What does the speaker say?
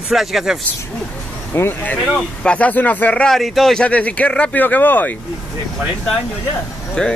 Flash que hace... Pasás una Ferrari y todo y ya te decís, qué rápido que voy. De 40 años ya. Sí.